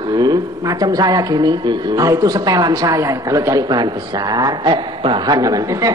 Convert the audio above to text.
Macam saya gini, nah itu setelan saya. Kalau cari bahan besar, bahan apa?